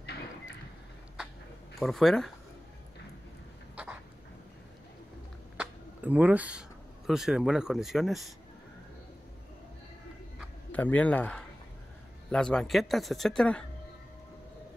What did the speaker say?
Por fuera, los muros lucen en buenas condiciones. También las banquetas, etcétera.